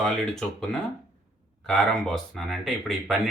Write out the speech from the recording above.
Solid చొప్పున కారం పోస్తున్నాను. అంటే ఇప్పుడు ఈ 12